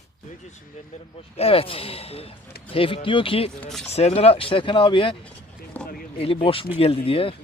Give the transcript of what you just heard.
Diyor ki şimdi ellerim boş. Evet. Tevfik diyor ki Serkan abiye eli boş mu geldi diye.